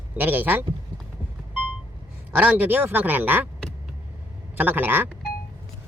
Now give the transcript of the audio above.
내비게이션, around view 후방 카메라입니다. 전방 카메라.